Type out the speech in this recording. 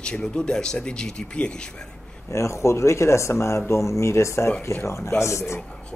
42% GDP کشوره. خودرویی که دست مردم می‌رسد گران است. بله.